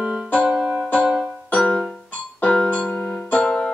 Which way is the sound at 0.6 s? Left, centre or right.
Centre.